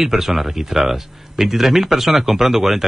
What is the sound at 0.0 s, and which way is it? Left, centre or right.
Speech, centre.